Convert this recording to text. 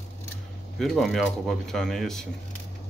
Ver bana Yakup'a bir tane yesin.